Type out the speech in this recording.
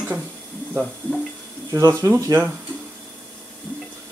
Да. Через 20 минут я.